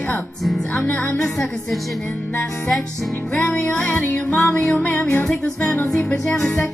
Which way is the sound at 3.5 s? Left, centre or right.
Left.